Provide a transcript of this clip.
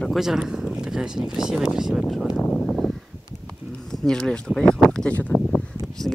Озеро. Такая сегодня красивая, красивая природа. Не жалею, что поехал, хотя что-то, честно.